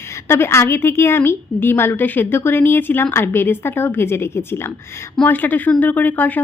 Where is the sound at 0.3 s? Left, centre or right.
Left.